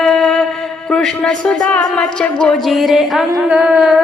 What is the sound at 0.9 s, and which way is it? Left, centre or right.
Speech, centre.